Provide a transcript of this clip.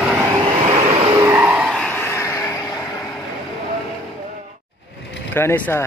Ganesha.